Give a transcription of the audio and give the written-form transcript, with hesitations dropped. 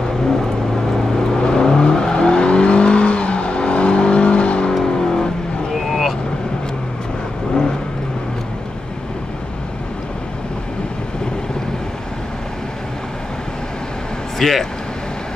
すげえ。